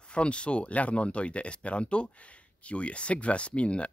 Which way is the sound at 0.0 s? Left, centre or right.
Left.